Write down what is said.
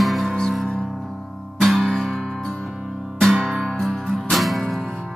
(no speech)